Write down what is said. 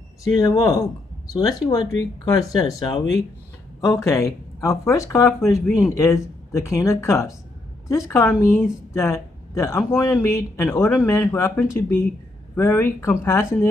She's a rogue. So let's see what three cards says, shall we? Okay, our first card for this reading is the King of Cups. This card means that I'm going to meet an older man who happens to be very compassionate.